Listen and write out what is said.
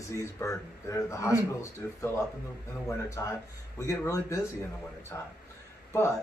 Disease burden. The hospitals do fill up in the wintertime. We get really busy in the wintertime. But